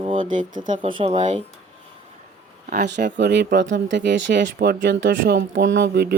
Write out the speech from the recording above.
দেখতে থাকো সবাই। আশা করি প্রথম থেকে শেষ পর্যন্ত সম্পূর্ণ ভিডিও।